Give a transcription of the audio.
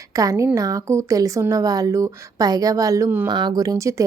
కానీ నాకు తెలుసున్న వాళ్ళు, పైగా వాళ్ళు మా గురించి.